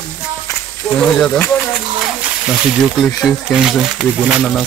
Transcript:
No, ya toch? Na videoclip shoot, Kenzo. We go na Nana.